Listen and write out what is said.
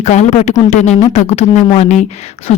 కాళ్ళు పట్టుకుంటేనైనా తగ్గుతుందేమో అని.